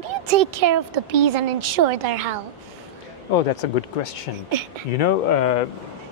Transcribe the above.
Do you take care of the bees and ensure their health? Oh, that's a good question. You know,